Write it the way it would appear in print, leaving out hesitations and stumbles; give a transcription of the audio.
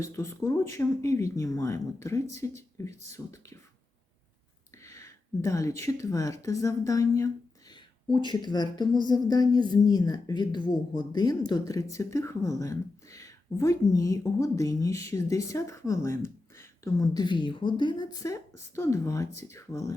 100 скорочуємо і віднімаємо 30%. Далі четверте завдання. У четвертому завданні зміна від 2 годин до 30 хвилин. В одній годині 60 хвилин, тому 2 години – це 120 хвилин.